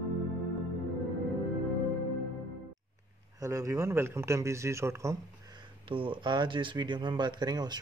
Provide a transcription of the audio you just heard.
Hello everyone, welcome to mbsg.com। तो आज इस वीडियो में हम बात करेंगे।